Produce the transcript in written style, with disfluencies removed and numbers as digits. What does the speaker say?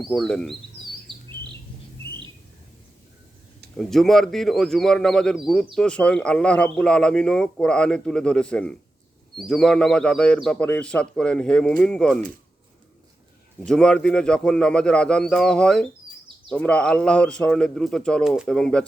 করলেন। জুমার দিন ও জুমার নামাজের গুরুত্ব স্বয়ং আল্লাহ রাব্বুল আলামিনও কোরআনে তুলে ধরেছেন। জুমার নামাজ আদায়ের ব্যাপারে ইরশাদ করেন, হে মুমিনগণ, জুমার দিনে যখন নামাজের আজান দেওয়া হয়, তোমরা আল্লাহর স্মরণে দ্রুত চলো এবং।